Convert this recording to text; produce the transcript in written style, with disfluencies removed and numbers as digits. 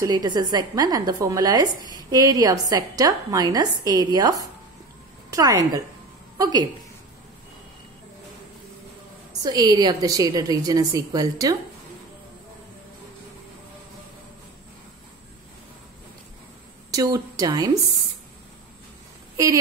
It is a segment and the formula is area of sector minus area of triangle. Okay. So area of the shaded region is equal to 2 times area